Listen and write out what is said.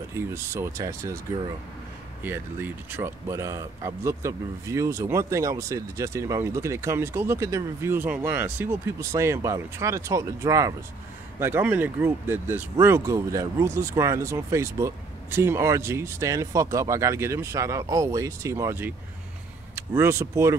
But he was so attached to his girl, he had to leave the truck. But I've looked up the reviews, and one thing I would say to just anybody, when you're looking at companies, go look at the reviews online. See what people saying about them. Try to talk to drivers. Like, I'm in a group that's real good with that. Ruthless Grinders on Facebook. Team RG, stand the fuck up. I got to get him a shout out always, Team RG. Real supportive.